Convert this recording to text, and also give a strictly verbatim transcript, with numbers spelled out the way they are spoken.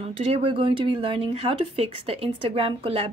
Today we're going to be learning how to fix the Instagram collab.